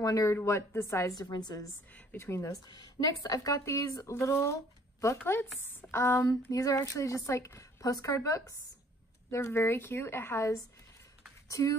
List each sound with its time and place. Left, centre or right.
0.0 s speech: left
0.4 s a woman's voice: left
1.1 s speech: left
2.1 s a woman's voice: left
2.6 s speech: left
5.2 s a woman's voice: left
6.2 s a woman's voice: left
11.4 s speech: left